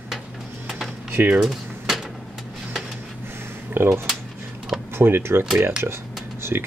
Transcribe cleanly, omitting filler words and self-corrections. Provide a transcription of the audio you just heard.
Here, and I'll point it directly at you so you